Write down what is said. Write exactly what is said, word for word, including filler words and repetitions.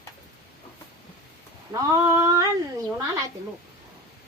นอนหิวนอนอะไรติลูก